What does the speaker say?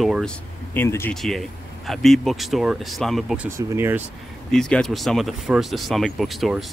Stores in the GTA. Habib Bookstore, Islamic Books and Souvenirs. These guys were some of the first Islamic bookstores.